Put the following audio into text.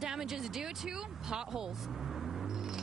Damage is due to potholes.